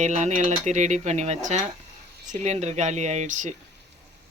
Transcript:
எல்லாத்தையும் ரெடி பண்ணி வச்சேன். சிலிண்டர் காலி ஆயிடுச்சு.